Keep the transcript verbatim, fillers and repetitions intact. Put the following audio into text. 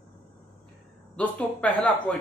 दोस्तों, पहला पॉइंट।